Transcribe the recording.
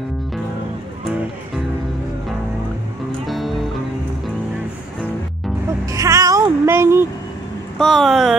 Look how many bugs.